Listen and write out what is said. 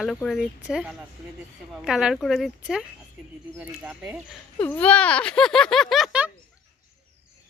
ভালো করে দিচ্ছে, কালার করে দিচ্ছে। আজকে দিদি বাড়ি যাবে। বাহ।